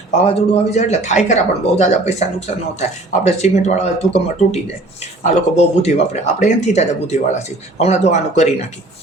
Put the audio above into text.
વાવાઝોડું આવી જાય એટલે થાય ખરા, પણ બહુ ઝાઝા પૈસા નુકસાન ન થાય. આપણે સિમેન્ટવાળા ભૂકંપમાં તૂટી જાય. આ લોકો બહુ બુદ્ધિ વાપરે, આપણે એનાથી ઝાઝા બુદ્ધિવાળા છીએ. હમણાં તો આનું કરી નાખી.